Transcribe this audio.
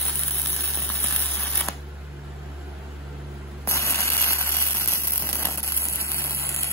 (no speech)